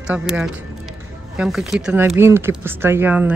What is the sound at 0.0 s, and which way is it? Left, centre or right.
Speech, centre.